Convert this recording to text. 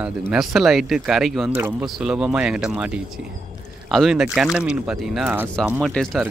அது மெர்சல் ஆகிட்டு கரைக்கு வந்து ரொம்ப சுலபமாக என்கிட்ட மாட்டிக்கிச்சு. அதுவும் இந்த கெண்டை மீன் பார்த்தீங்கன்னா செம்ம டேஸ்ட்டாக.